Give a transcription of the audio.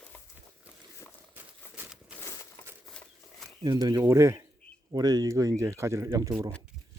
이런 데는 이제 올해 이거 이제 가지를 양쪽으로.